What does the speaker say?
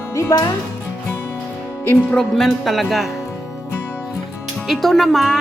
Di ba? Improvement talaga. Ito naman.